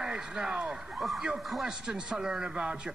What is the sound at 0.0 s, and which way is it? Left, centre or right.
A man's voice, centre.